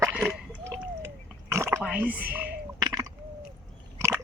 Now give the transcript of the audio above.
Spicy.